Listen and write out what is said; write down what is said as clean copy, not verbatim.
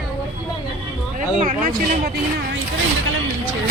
அதே போல் அண்ணாச்சியெல்லாம் பார்த்தீங்கன்னா இப்போ தான் இந்த கலர் இருந்துச்சு.